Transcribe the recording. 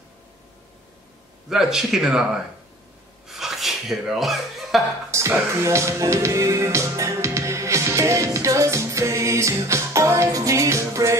Is that a chicken in that eye? Fuck you know. Escape reality. It doesn't faze you. I need a break.